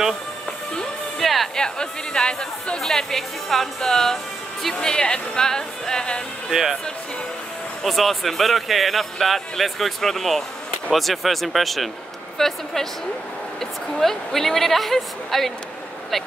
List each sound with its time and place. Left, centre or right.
1.2 s speech: centre
1.5 s speech: centre
6.5 s speech: centre
7.8 s speech: centre